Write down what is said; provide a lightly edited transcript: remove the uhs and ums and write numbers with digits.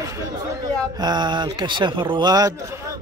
الكشاف الرواد.